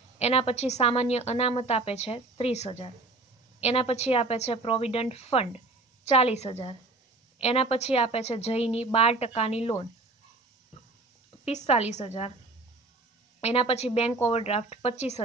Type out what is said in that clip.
એના પછી સામાન્ય અનામત આપે છે 30,000. એના પછી આપે છે પ્રોવિડન્ટ ફંડ 40,000. એના પછી આપે છે જયની 12 ટકાની લોન 45,000. એના પછી બેંક ઓવરડ્રાફ્ટ 25.